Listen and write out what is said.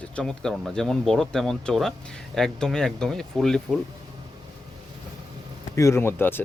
চমৎকার ওড়না, যেমন বড় তেমন চওড়া, একদমই একদমই ফুললি ফুল পিওরের মধ্যে আছে।